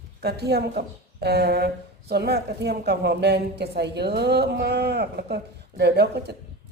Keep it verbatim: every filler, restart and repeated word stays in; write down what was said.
กระเทียมกับเอ่อส่วนมากกระเทียมกับหอมแดงจะใส่เยอะมาก แล้วก็เดี๋ยวเราก็จะ